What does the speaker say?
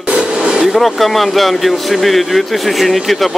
Игрок команды «Ангел Сибири 2000» Никита.